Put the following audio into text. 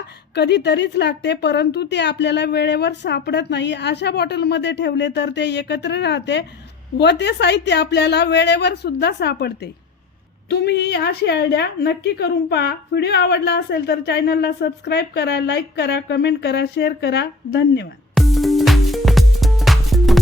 कधीतरीच लागते, परंतु ते आपल्याला वेळेवर सापडत नाही. अशा बॉटलमध्ये ठेवले तर ते एकत्र राहते व ते साहित्य आपल्याला वेळेवर सुद्धा सापडते. तुम्ही अशी आयडिया नक्की करून पहा. व्हिडिओ आवडला असेल तर चॅनलला सबस्क्राईब करा, लाईक करा, कमेंट करा, शेअर करा. धन्यवाद.